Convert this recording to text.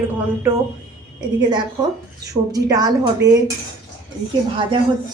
ঘন্ট, এদিকে দেখো সবজি ডাল হবে, এদিকে ভাজা হচ্ছে।